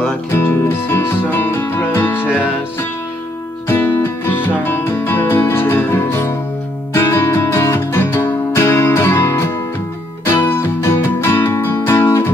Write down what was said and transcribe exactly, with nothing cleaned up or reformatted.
All I can do is sing a song of protest, song of protest.